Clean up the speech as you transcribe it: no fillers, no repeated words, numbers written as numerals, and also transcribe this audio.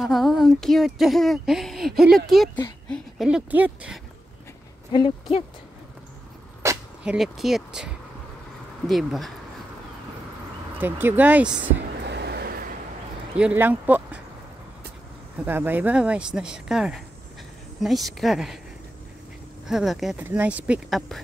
Oh, ang cute. Hello, cute. Hello, cute. Hello, cute. Hello, cute. Diba? Thank you, guys. Yun lang po. Bye bye bye bye. Nice car. Nice car. Oh, look at the nice pick up.